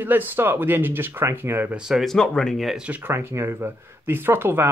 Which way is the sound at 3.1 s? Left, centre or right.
Right.